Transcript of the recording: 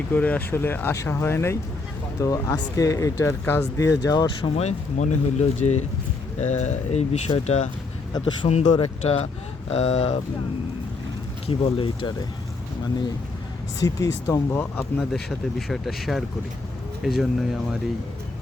করে আসলে আসা হয় নাই। তো আজকে এটার কাজ দিয়ে যাওয়ার সময় মনে হইল যে এই বিষয়টা এত সুন্দর একটা কি বলে এটারে, মানে স্মৃতিস্তম্ভ, আপনাদের সাথে বিষয়টা শেয়ার করি। এজন্যই আমার এই।